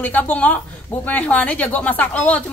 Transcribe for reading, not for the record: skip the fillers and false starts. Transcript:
Kabung o. Bu Mehwa ni jago masak lo, wo.